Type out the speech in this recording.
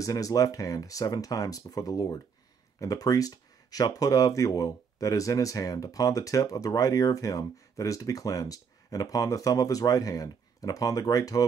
Is in his left hand 7 times before the Lord. And the priest shall put of the oil that is in his hand upon the tip of the right ear of him that is to be cleansed, and upon the thumb of his right hand, and upon the great toe.